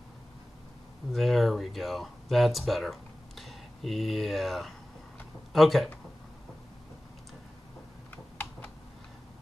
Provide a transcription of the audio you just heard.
There we go. That's better. Yeah. Okay.